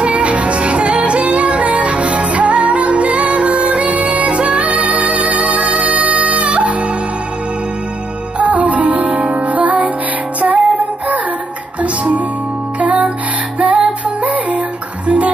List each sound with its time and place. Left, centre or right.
0.0 s music: right
8.4 s music: right
11.8 s music: right